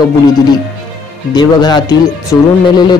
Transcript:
कबुली दिली. देवघरातील चोरून नेलेले.